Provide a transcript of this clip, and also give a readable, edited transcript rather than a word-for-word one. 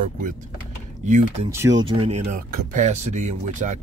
Work with youth and children in a capacity in which I